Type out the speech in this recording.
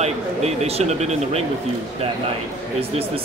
Like they shouldn't have been in the ring with you that night. Is this the